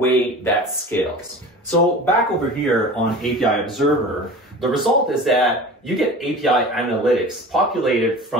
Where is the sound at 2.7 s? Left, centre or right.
Centre.